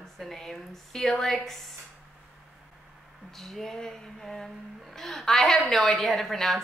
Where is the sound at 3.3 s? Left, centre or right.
Centre.